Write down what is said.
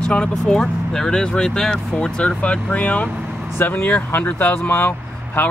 On it before. There it is right there, Ford certified pre-owned, 7-year, 100,000 mile power.